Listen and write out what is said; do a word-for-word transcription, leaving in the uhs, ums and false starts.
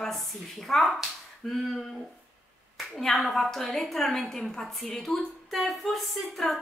Classifica. Mm, mi hanno fatto letteralmente impazzire tutte, forse tra